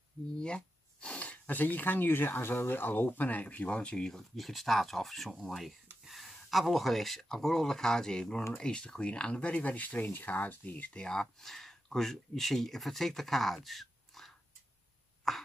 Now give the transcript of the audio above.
Yeah. I say you can use it as a little opener if you want to. You could start off something like, have a look at this. I've got all the cards here, running ace to queen, and very, very strange cards these, they are. Because, you see, if I take the cards,